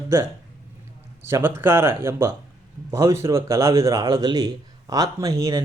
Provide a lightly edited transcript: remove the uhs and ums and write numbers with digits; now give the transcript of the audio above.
ಚಮತ್ಕಾರ ಎಂದು ಭಾವಿಸಿರುವ ಕಲಾವಿದರ ಆಳದಲ್ಲಿ ಆತ್ಮಹೀನ.